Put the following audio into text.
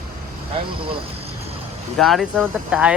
काय म्हणतो बोला. गाडीचं बोलतं टायर.